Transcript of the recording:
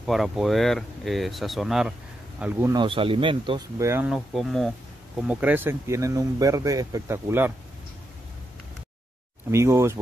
Para poder sazonar algunos alimentos. Véanlos cómo crecen, tienen un verde espectacular. Amigos,